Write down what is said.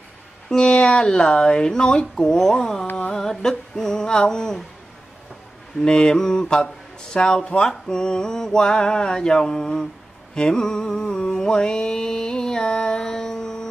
Nghe lời nói của đức ông, niệm Phật sao thoát qua dòng hiểm nguy.